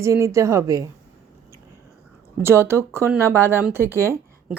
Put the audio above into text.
ভেজে নিতে হবে যতক্ষণ না বাদাম থেকে।